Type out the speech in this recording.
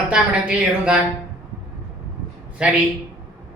10ஆம் இடத்தில் இருந்தார். சரி.